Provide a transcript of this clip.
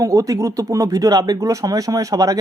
অতি গুরুত্বপূর্ণ ভিডিওর আপডেটগুলো সময় সময় সবার আগে।